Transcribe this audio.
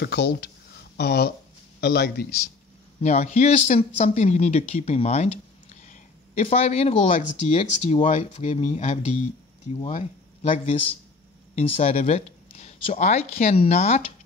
Difficult like these. Now here's something you need to keep in mind. If I have integral like dx, dy, forgive me, I have d, dy, like this inside of it. So I cannot